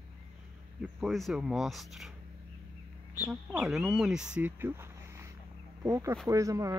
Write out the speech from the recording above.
Depois eu mostro. Tá? Olha, no município, pouca coisa maior.